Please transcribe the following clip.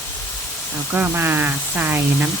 เราก็มาใส่น้ำ